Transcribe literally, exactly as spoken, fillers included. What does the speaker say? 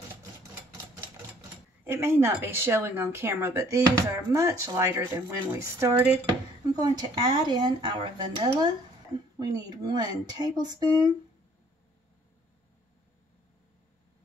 It may not be showing on camera, but these are much lighter than when we started. I'm going to add in our vanilla. We need one tablespoon.